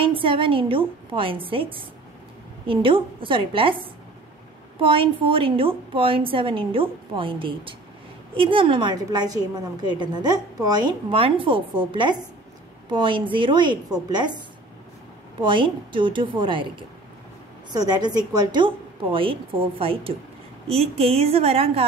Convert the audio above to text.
0.7 into 0.6 into, sorry, plus 0.4 into 0.7 into 0.8. ഇത് നമ്മൾ multiply ചെയ്യുമ്പോൾ നമുക്ക് കിട്ടുന്നത് 0.144 plus 0.084 plus 0.224 ആയിരിക്കും. So that is equal to 0.452. ഈ കേസ് വരാൻ.